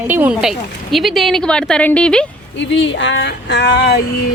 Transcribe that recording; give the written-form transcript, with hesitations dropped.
ఉంటాయి. ఇవి దేనికి వాడతారండి ఇవి? ఇవి ఈ.